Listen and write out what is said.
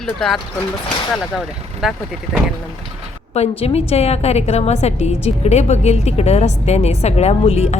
तर आत पण बस, चला जाऊ द्या, दाखवते तिथं गेल्यानंतर. पंचमीच्या या कार्यक्रमासाठी जिकडे बघेल तिकडं रस्त्याने सगळ्या मुली.